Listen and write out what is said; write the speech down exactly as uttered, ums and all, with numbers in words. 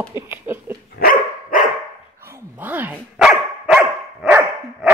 My goodness. Oh my.